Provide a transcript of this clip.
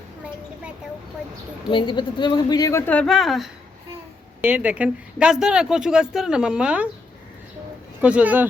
মেহেন্দি পাতা উপর দিকে। মেহেন্দি পাতা। তুমি আমাকে ভিডিও করতে পারবা? হ্যাঁ। এ দেখেন, গাছ ধরো না, কচু গাছ ধরো না মাম্মা, কচু গাছ ধরো।